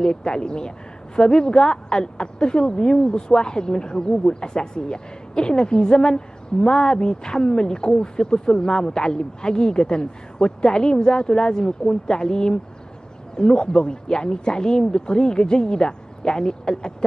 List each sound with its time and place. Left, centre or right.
0.0 s a woman's voice: left